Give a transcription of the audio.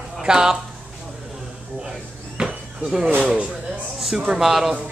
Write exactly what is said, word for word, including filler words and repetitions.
Cop. Ooh, supermodel.